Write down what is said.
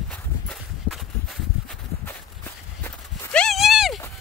Fingin!